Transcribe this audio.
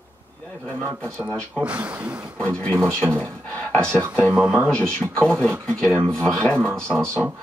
Il est vraiment un personnage compliqué du point de vue émotionnel. À certains moments, je suis convaincu qu'elle aime vraiment Samson.